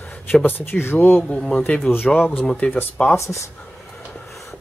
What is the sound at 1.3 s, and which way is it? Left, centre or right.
Speech, left.